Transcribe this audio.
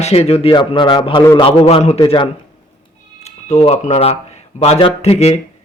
যদি আপনারা ভালো লাভবান হতে চান তো আপনারা বাজার থেকে